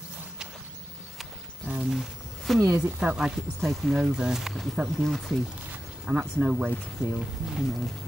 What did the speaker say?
Some years it felt like it was taking over, but you felt guilty, and that's no way to feel, you know.